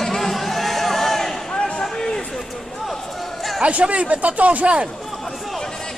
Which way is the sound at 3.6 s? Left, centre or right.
Right.